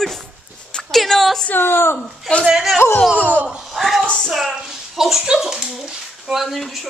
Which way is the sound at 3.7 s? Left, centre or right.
Centre.